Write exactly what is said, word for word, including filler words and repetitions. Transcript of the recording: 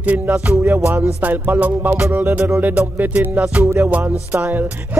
In a studio one style, balong ba little little dump it in a studio one style.